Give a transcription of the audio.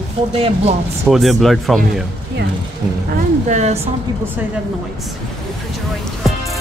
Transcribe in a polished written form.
For their blood. For their blood from here. Yeah. And some people say that no, it's refrigerator.